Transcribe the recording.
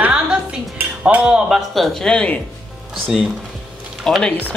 Nada assim. Ó, bastante, né, Lê? Sim. Olha isso.